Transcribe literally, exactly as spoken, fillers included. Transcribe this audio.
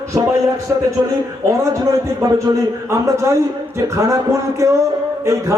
সবাই একসাথে চলি, অরাজনৈতিকভাবে চলি। আমরা চাই যে খানাকুলকেও এই।